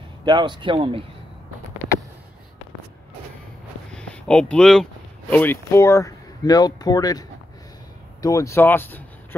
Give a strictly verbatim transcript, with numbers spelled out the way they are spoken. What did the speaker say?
That was killing me. Old blue, oh eighty-four, milled, ported, dual exhaust.